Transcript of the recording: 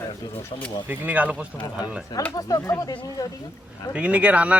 Picnic আলু পোস্ত খুব ভালো লাগে। আলু পোস্ত খাবো, নিয়ে যাও। পিকনিকে রান্না।